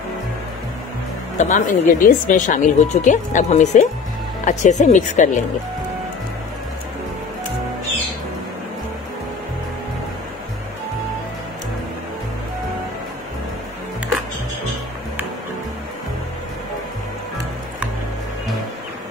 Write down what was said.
तमाम इंग्रेडिएंट्स में शामिल हो चुके। अब हम इसे अच्छे से मिक्स कर लेंगे।